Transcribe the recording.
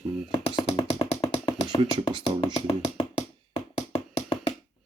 Мені треба поставити. Я швидше поставлю чи ні?